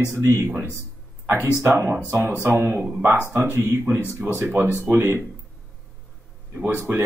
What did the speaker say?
Lista de ícones. Aqui estão, ó, são bastante ícones que você pode escolher. Eu vou escolher.